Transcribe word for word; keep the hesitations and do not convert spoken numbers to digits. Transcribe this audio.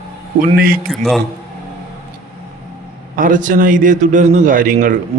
ഉന്നയിക്കുന്ന അർച്ചന ഇതേ തുടർന്ന് കാര്യങ്ങൾ.